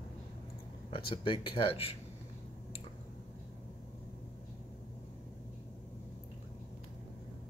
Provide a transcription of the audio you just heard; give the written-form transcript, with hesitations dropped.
That's a big catch.